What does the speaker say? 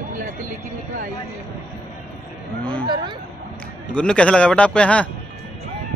बुलाते लेकिन मैं तो आई नहीं। गुन्नू कैसा लगा बेटा आपको यहाँ?